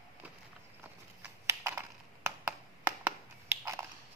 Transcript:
(no speech)